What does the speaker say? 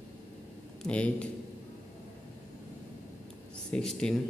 8, 16।